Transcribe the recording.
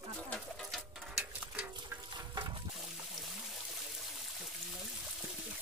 អត់ទេ។